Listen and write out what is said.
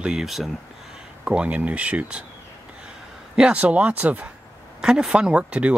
Leaves and growing in new shoots. Yeah, so lots of kind of fun work to do